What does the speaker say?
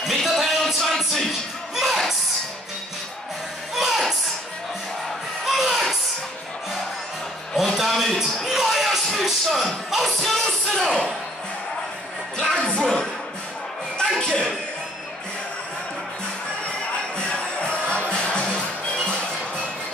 Mit der 23, Max! Max! Max! Und damit neuer Spielstand! Austria Lustenau! Klagenfurt! Danke!